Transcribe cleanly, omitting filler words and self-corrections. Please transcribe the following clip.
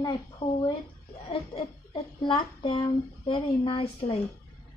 I pull it, it flat down very nicely.